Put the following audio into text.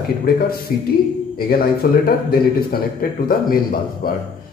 Circuit breaker, CT, again isolator, then it is connected to the main busbar.